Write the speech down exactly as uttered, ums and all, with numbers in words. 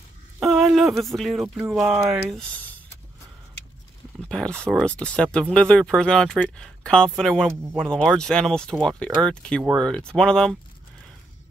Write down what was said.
Oh, I love his little blue eyes. Apatosaurus, deceptive lizard, personality trait, confident, one of, one of the largest animals to walk the earth. Keyword, it's one of them.